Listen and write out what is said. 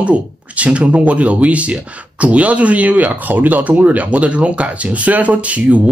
助，形成中国队的威胁。主要就是因为啊，考虑到中日两国的这种感情，虽然说体育无。